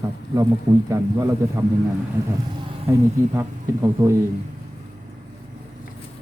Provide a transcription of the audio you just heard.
ครับเรามาคุยกันว่าเราจะทำยังไงนะครับ ให้มีที่พักเป็นของตัวเอง